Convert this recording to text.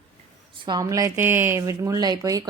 స్వాములు అయితే విడుముళ్ళు అయిపోయి.